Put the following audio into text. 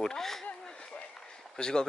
Why are we going this way? Because we've got to